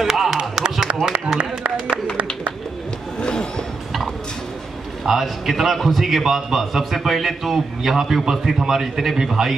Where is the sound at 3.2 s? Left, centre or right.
Left.